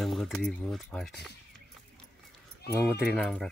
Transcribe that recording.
गंगोत्री बहुत फास्ट है। गंगोत्री नाम रखा।